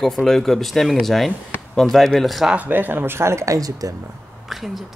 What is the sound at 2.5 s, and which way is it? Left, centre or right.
Speech, right.